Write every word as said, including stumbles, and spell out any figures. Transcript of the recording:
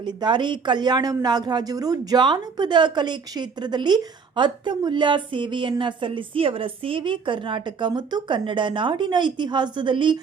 ಇದ್ದಾರೆ. ಕಲ್ಯಾಣಂ ನಾಗರಾಜ್ ಅವರು ಜಾನಪದ ಕಲೆ ಕ್ಷೇತ್ರದಲ್ಲಿ ಅತ್ಯಮೂಲ್ಯ ಸೇವೆಯನ್ನ ಸಲ್ಲಿಸಿ ಅವರ ಸೇವೆ ಕರ್ನಾಟಕ ಮತ್ತು ಕನ್ನಡ ನಾಡಿನ ಇತಿಹಾಸದಲ್ಲಿ.